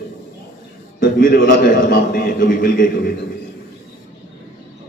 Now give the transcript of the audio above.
तकबीर उला का एहतमाम नहीं है, कभी मिल गई कभी नहीं मिली।